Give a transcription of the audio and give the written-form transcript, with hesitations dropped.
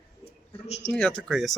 Ну, я такой.